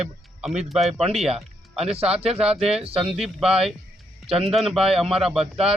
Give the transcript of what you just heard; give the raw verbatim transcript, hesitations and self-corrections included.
અમિતભાઈ પંડ્યા અને સાથે સાથે સંદીપભાઈ, ચંદનભાઈ, અમારા બધા.